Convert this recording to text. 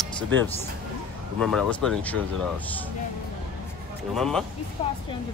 So, Babes, remember that we're spending $300. Yeah. You remember? This costs $300.